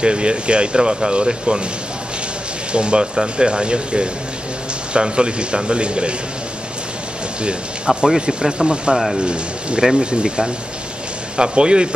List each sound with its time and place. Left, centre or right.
0.0 s speech: right
2.7 s speech: right
7.4 s speech: right
8.9 s speech: centre
9.2 s speech: right